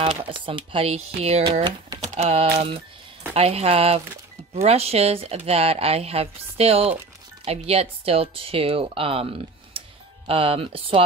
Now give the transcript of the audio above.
Have some putty here. I have brushes that I've yet still to swap.